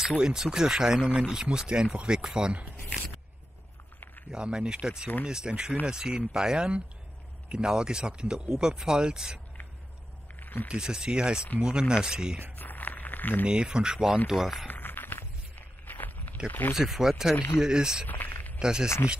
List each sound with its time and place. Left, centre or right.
0.2 s speech: centre
4.3 s speech: centre
10.4 s a sound: left
10.7 s speech: centre
12.5 s a sound: left
13.5 s speech: centre
14.2 s speech: centre
14.7 s walk: left
16.4 s speech: left
16.7 s speech: centre
18.0 s speech: left
18.6 s speech: centre